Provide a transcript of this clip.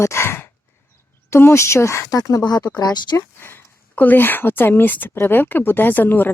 Тому що так набагато краще, коли оце місце прививки буде занурене.